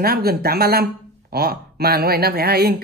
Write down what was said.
Snapdragon 835. Đó, màn này 5,2 inch.